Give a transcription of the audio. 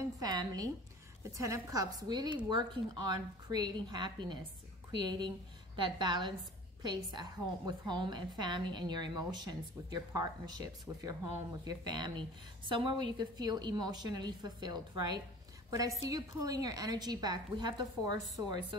And family, the Ten of Cups, really working on creating happiness, creating that balanced place at home with home and family and your emotions, with your partnerships, with your home, with your family, somewhere where you could feel emotionally fulfilled, right? But I see you pulling your energy back. We have the Four of Swords. So